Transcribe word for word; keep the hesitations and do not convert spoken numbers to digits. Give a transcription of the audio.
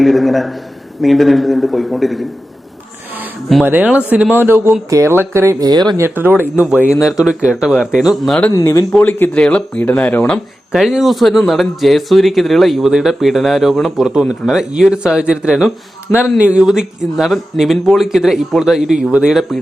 ഇതിങ്ങനെ നീണ്ടു നീണ്ടു നീണ്ടു പോയിക്കൊണ്ടിരിക്കും. മലയാള സിനിമാ ലോകവും കേരളക്കരയും ഏറെ ഞെട്ടലോടെ ഇന്ന് വൈകുന്നേരത്തോടെ കേട്ട വാർത്തയായിരുന്നു നടൻ നിവിൻ പോളിക്കെതിരെയുള്ള പീഡനാരോപണം. കഴിഞ്ഞ ദിവസമായിരുന്നു നടൻ ജയസൂര്യക്കെതിരെയുള്ള യുവതിയുടെ പീഡനാരോപണം പുറത്തു വന്നിട്ടുണ്ടായത്. ഈ ഒരു സാഹചര്യത്തിലായിരുന്നു നടൻ യുവതി നടൻ നിവിൻ പോളിക്കെതിരെ ഇപ്പോൾ ഒരു യുവതിയുടെ.